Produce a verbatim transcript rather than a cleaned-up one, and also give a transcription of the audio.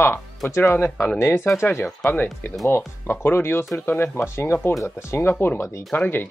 まあ、こちらはね、あの、燃油サーチャージがかかんないんですけども、まあ、これを利用するとね、まあ、シンガポールだったらシンガポールまで行かなきゃい